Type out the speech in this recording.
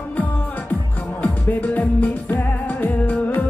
More. Come on. Baby, let me tell you.